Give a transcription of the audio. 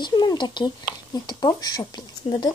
Dziś mam taki nietypowy shopping. Będę